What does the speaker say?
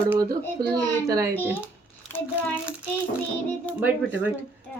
ನೋಡ್ಬೋದು, ಫುಲ್ ಈ ಥರ ಐತೆ. ಇದು ಆಂಟಿ ಸೀರೆದು. ಬೈಟ್ ಬಿಟ್ಟೆ, ಬೈಟ್.